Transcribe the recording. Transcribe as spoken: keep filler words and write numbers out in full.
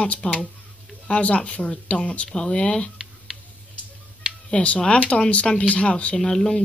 Pole. How's that for a dance pole, yeah? Yeah, so I have done Stampy's house in a long